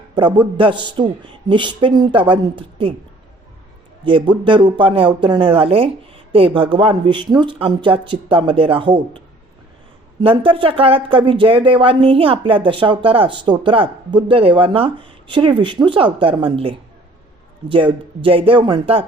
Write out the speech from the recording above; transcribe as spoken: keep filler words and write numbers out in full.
प्रबुद्धस्तु निष्पिंतवंती. जे बुद्ध रूपाने अवतीर्ण झाले ते भगवान विष्णूच आमच्या चित्तामध्ये राहोत. नंतरच्या काळात कवी जयदेवांनीही आपल्या दशावतारात स्तोत्रात बुद्धदेवांना श्री विष्णूचा अवतार मानले. जय जयदेव म्हणतात.